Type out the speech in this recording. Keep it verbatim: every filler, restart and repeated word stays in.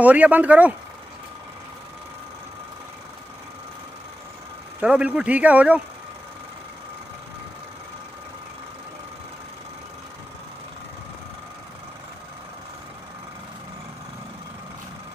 हो रही है, बंद करो। चलो बिल्कुल ठीक है, हो जाओ।